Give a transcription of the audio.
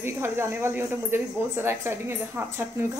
भी घर जाने वाली हूँ तो मुझे भी बहुत सारा एक्साइटिंग है। हाँ, छठ में घर।